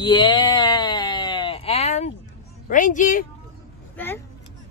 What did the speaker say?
Yeah! And Rangy?